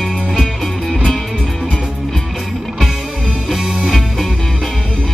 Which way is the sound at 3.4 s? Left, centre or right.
Centre.